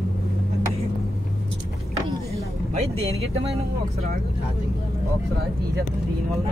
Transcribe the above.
మరి దేనికి ఇట్టమై నువ్వు ఒకసారి ఆగు, ఒకసారి ఆగు, తీసేస్తాను దీనివల్ల.